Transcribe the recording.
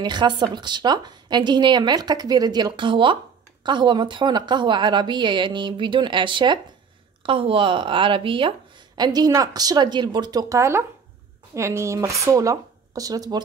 يعني خاصة بالقشره. عندي هنايا معلقه كبيرة ديال القهوة، قهوة مطحونه، قهوة عربية يعني بدون أعشاب، قهوة عربية. عندي هنا قشرة ديال البرتقاله يعني مغسوله، قشرة.